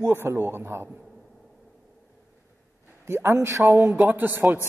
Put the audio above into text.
Spur verloren haben. Die Anschauung Gottes vollzieht.